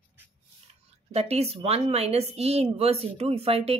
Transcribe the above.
That is 1 minus E inverse into, if I take